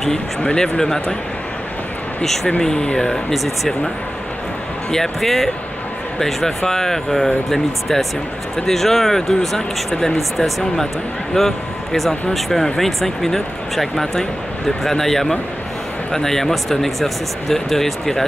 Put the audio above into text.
Je me lève le matin et je fais mes étirements. Et après, ben, je vais faire de la méditation. Ça fait déjà 2 ans que je fais de la méditation le matin. Là, présentement, je fais un 25 minutes chaque matin de pranayama. Pranayama, c'est un exercice de respiration.